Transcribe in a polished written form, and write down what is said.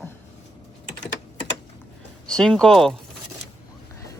Cinco.